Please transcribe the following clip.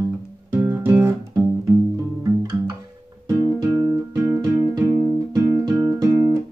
(no speech)